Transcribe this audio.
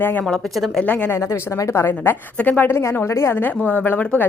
ഞാൻ മുളപ്പിച്ചതും എല്ലാം ഞാൻ അതിനകത്ത് വിശദമായിട്ട് പറയുന്നുണ്ട്. സെക്കൻഡ് പാർട്ടിൽ ഞാൻ ഓൾറെഡി അതിന് വിളവെടുപ്പ്.